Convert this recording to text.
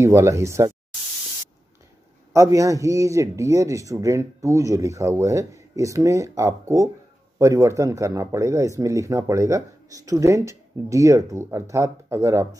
वाला हिस्सा। अब यहाँ he is a dear student to जो लिखा हुआ है, इसमें आपको परिवर्तन करना पड़ेगा। इसमें लिखना पड़ेगा student dear to, अर्थात अगर आप